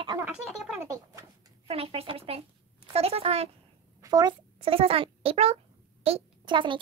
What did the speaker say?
Oh no, actually I think I put on the date for my first ever spread. So this was on 4th, so this was on April 8, 2018.